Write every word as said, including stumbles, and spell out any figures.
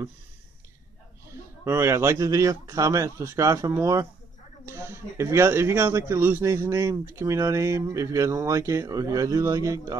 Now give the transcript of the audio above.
Remember, guys, like this video, comment, subscribe for more. If you guys, if you guys like the Hallucination name, give me another name. If you guys don't like it, or if you guys do like it, uh,